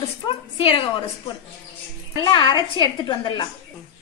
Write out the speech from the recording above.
Spoon, சீரகம் 1 spoon. நல்லா அரைச்சி எடுத்துட்டு வந்துடலாம்.